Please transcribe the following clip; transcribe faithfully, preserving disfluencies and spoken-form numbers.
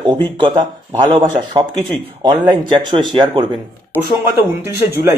অভিজ্ঞতা, ভালোবাসা সবকিছুই অনলাইন চ্যাট শোয়ে শেয়ার করবেন। প্রসঙ্গত, উনত্রিশে জুলাই।